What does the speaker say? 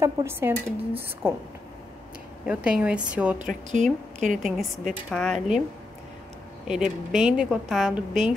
30% de desconto. Eu tenho esse outro aqui, que ele tem esse detalhe. Ele é bem decotado, bem